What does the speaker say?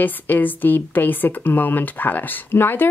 This is the Basic Moment palette. Neither